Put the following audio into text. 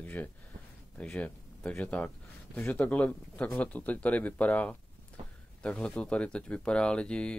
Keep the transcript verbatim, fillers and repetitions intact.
Takže, takže, takže tak. Takže takhle, takhle to teď tady vypadá. Takhle to tady teď vypadá, lidi.